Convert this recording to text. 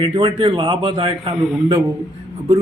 ఎటువంటి లాభదాయకాలు ఉండవు.